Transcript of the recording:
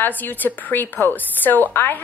Allows you to pre-post. So I